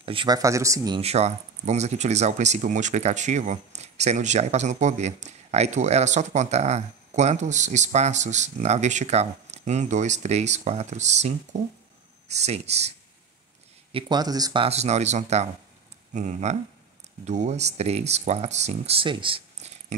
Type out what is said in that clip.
A gente vai fazer o seguinte, ó. Vamos aqui utilizar o princípio multiplicativo, saindo de A e passando por B. Aí era só tu contar quantos espaços na vertical. 1, 2, 3, 4, 5, 6. E quantos espaços na horizontal? 1, 2, 3, 4, 5, 6.